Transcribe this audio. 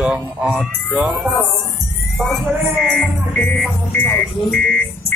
Odong-odong.